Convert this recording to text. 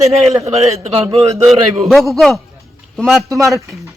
না গেলে তোমার বউ দৌড়াইবো। বকু কো তোমার।